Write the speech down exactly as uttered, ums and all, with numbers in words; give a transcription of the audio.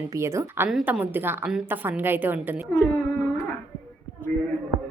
అనిపించదు. అంత ముద్దుగా, అంత ఫన్గా అయితే ఉంటుంది.